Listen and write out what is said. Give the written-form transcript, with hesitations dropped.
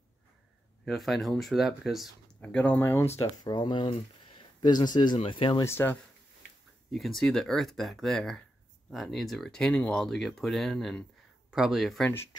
I gotta find homes for that because I've got all my own stuff for all my own businesses and my family stuff. You can see the earth back there. That needs a retaining wall to get put in and probably a French